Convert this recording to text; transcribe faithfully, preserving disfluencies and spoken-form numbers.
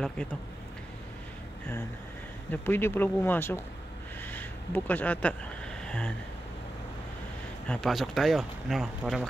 Ito. Yan. Na pwede pala pumasok. Bukas ata. Yan. Ah, pasok tayo, no, para.